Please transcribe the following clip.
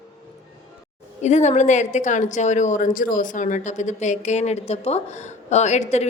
ഇത് നമ്മൾ നേരത്തെ കാണിച്ച ഒരു ഓറഞ്ച് റോസാണ് കേട്ടോ. അപ്പോൾ ഇത് പാക്ക് ചെയ്യാൻ എടുത്തപ്പോൾ എടുത്തൊരു.